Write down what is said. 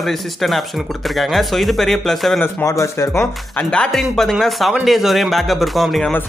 Resistant option கொடுத்துருக்காங்க. So இது பெரிய ப்ளஸ்ஸாக இந்த ஸ்மார்ட் வாட்சில் இருக்கும். அண்ட் பேட்டரின்னு பார்த்தீங்கன்னா 7 டேஸ் வரையும் பேக்கப் இருக்கும் அப்படிங்கிற மாதிரி.